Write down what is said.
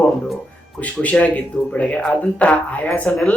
ಖುಷಿ ಖುಷಿಯಾಗಿದ್ದು ಬೆಳಗ್ಗೆ ಆದಂತಹ ಆಯಾಸನೆಲ್ಲ.